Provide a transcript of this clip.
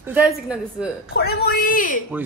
大好きなんです。これもいい。これ。